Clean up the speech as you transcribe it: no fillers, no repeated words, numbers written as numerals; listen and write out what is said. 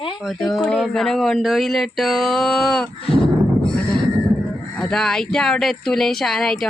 അതോ ഇവനെ കൊണ്ടുപോയില്ലട്ടോ. അതായിട്ട് അവിടെ എത്തൂലേ ഷാനായിട്ട്.